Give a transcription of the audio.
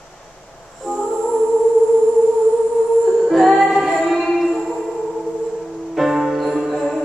Oh, let him go.